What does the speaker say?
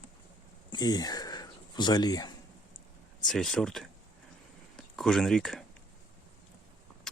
І взагалі цей сорт кожен рік.